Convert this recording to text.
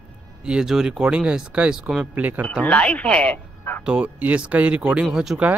ये जो रिकॉर्डिंग है इसका, इसको मैं प्ले करता हूँ। लाइव है। तो ये इसका ये रिकॉर्डिंग हो चुका है।